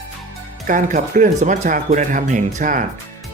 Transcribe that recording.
การขับเคลื่อนสมัชชาคุณธรรมแห่งชาติ